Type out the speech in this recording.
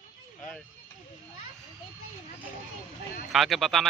खा के बताना।